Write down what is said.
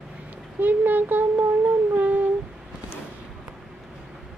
Good night, Monorail.